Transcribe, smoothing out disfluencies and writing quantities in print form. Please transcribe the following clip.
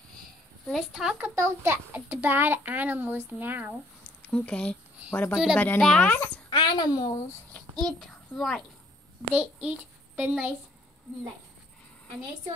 Let's talk about the bad animals now. Okay. What about the bad animals? Bad animals eat life. They eat the nice life. And they